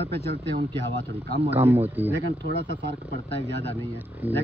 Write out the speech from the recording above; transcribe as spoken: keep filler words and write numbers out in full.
पे चलते हैं उनकी हवा थोड़ी कम होती है, कम होती है। लेकिन थोड़ा सा फर्क पड़ता है, ज़्यादा नहीं है।